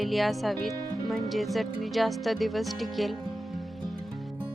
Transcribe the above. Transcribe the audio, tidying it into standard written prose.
असावीत, म्हणजे चटणी जास्त दिवस टिकेल.